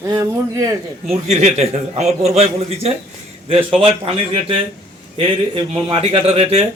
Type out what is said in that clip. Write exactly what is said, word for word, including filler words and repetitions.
হ্যাঁ, মুরগি রেটে। মুরগির রেটে। আমার বড় ভাই বলে দিচ্ছে যে সবাই পানির রেটে, এর মাটি কাটার রেটে।